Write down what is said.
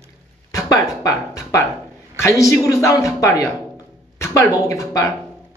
닭발, 닭발, 닭발. 간식으로 싸온 닭발이야. 닭발 먹어볼게, 닭발.